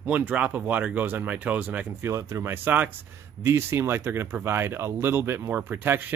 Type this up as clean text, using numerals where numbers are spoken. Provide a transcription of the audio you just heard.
One drop of water goes on my toes and I can feel it through my socks. These seem like they're going to provide a little bit more protection.